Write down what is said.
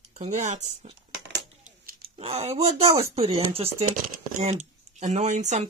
Congrats. Alright, well, that was pretty interesting and annoying sometimes.